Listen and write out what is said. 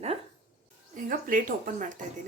ಈಗ plate open ಮಾಡ್ತಾ ಇದ್ದೀನಿ.